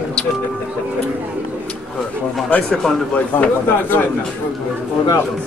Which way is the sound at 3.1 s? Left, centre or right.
Left.